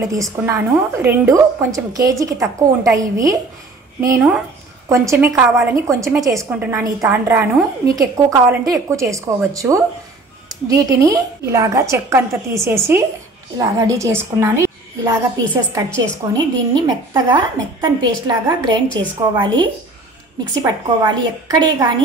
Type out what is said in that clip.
తీసుకున్నాను. రెండు కొంచెం కేజీకి తక్కువ ఉంటాయి ఇవి. నేను కొంచెమే కావాలని కొంచెమే చేసుకుంటున్నాను ఈ తాండ్రాను. మీకు ఎక్కువ కావాలంటే ఎక్కువ చేసుకోవచ్చు. వీటిని ఇలాగా చెక్క అంతా తీసేసి ఇలా రెడీ చేసుకున్నాను. ఇలాగా పీసెస్ కట్ చేసుకొని దీన్ని మెత్తగా మెత్తని పేస్ట్ లాగా గ్రైండ్ చేసుకోవాలి. మిక్సీ పట్టుకోవాలి. ఎక్కడే కానీ.